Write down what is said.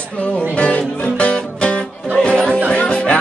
Slow.